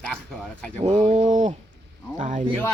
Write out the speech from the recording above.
ตักใครจะ โอ้ ตายเลย